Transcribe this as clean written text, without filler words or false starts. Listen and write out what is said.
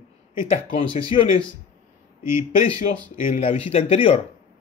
estas concesiones y precios en la visita anterior.